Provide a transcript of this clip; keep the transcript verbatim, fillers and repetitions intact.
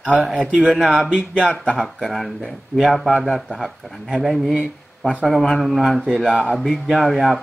ඇතිවන අභිජ්ජාත් අහක් කරන්න, ව්‍යාපාදත් අහක් කරන්න. හැබැයි මේ පස්වග මහණුන් වහන්සේලා අභිජ්ජා ව්‍යාපාද.